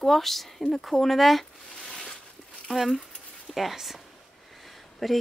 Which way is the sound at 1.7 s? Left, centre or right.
Centre.